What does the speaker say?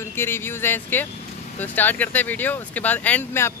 उनके रिव्यूज़ हैं इसके। तो स्टार्ट करते हैं वीडियो, उसके बाद एंड में आपको।